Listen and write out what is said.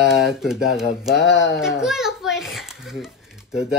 תודה רבה. תקוע לו פה אחד. תודה.